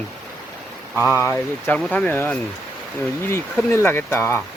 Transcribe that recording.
아, 이게 잘못하면 일이 큰일 나겠다.